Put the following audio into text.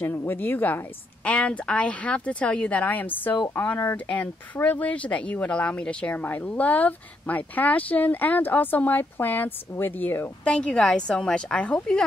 With you guys. And I have to tell you that I am so honored and privileged that you would allow me to share my love, my passion, and also my plants with you. Thank you guys so much. I hope you guys